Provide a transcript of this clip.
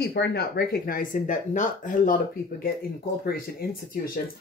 People are not recognizing that not a lot of people get in corporation institution.